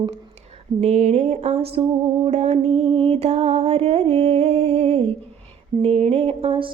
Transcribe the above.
નેણે આંસુડાની ધાર રે, નેણે.